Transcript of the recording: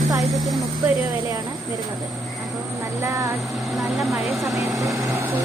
പായസത്തിന് 30 രൂപ വിലയാണ് വരുന്നത്. അപ്പം നല്ല നല്ല മഴ സമയത്ത്.